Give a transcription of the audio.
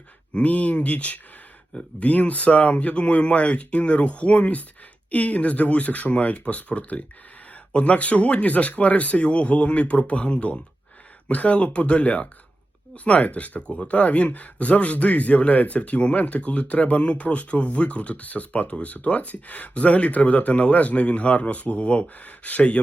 Міндіч, він сам, я думаю, мають і нерухомість, і не здивуюся, якщо мають паспорти. Однак сьогодні зашкварився його головний пропагандон Михайло Подоляк. Знаєте ж такого, та? Він завжди з'являється в ті моменти, коли треба ну просто викрутитися з патової ситуації. Взагалі треба дати належне, він гарно слугував ще.